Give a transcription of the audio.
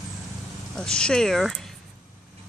A share.